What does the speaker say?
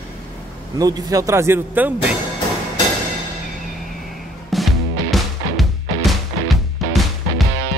No diferencial traseiro também.